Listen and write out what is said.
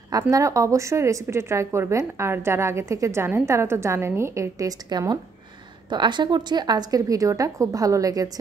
আপনারা অবশ্যই রেসিপিটি ট্রাই করবেন, আর যারা আগে থেকে জানেন তারা তো জানেনই এর টেস্ট কেমন। তো আশা করছি আজকের ভিডিওটা খুব ভালো লেগেছে।